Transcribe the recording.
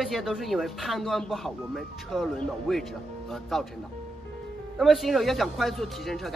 这些都是因为判断不好我们车轮的位置而造成的。那么新手要想快速提升车感。